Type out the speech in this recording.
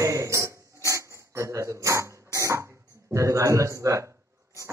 Satu-satu. Satu kali langsung buka.